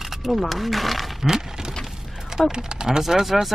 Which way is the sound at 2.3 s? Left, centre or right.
Centre.